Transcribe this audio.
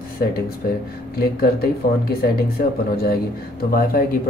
Settings पे click करते ही phone की सेटिंग्स से ओपन हो जाएगी। तो वाईफाई की।